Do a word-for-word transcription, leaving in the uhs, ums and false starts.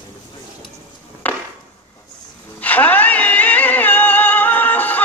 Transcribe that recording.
حي.